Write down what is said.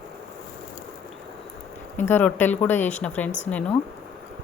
ఇంకా రొట్టెలు కూడా చేసిన ఫ్రెండ్స్ నేను.